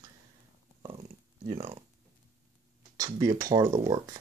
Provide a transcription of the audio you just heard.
You know, to be a part of the workforce.